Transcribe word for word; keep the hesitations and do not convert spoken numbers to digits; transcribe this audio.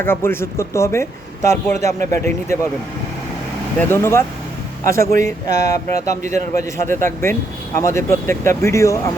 টাকা পরিশোধ করতে হবে, তারপরে আপনি ব্যাটারি নিতে পারবেন। ধন্যবাদ। আশা করি আপনারা তামজিদ এন্টারপ্রাইজের সাথে থাকবেন। আমাদের প্রত্যেকটা ভিডিও।